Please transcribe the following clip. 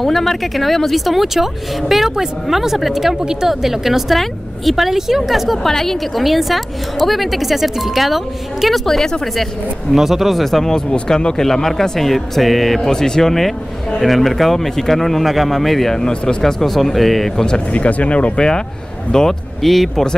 Una marca que no habíamos visto mucho, pero pues vamos a platicar un poquito de lo que nos traen. Y para elegir un casco para alguien que comienza, obviamente que sea certificado, ¿qué nos podrías ofrecer? Nosotros estamos buscando que la marca se posicione en el mercado mexicano en una gama media. Nuestros cascos son con certificación europea, DOT, y por ser